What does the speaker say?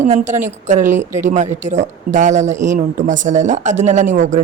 ನಂತರ ನೀವು ಕುಕ್ಕರಲ್ಲಿ ರೆಡಿ ಮಾಡಿಟ್ಟಿರೋ ದಾಲೆಲ್ಲ ಏನುಂಟು, ಮಸಾಲೆ ಎಲ್ಲ, ಅದನ್ನೆಲ್ಲ ನೀವು ಒಗ್ಗರಣೆ.